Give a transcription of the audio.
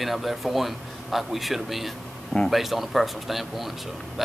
Up there for him like we should have been, based on a personal standpoint. So.